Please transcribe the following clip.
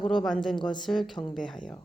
만든 것을 경배하여.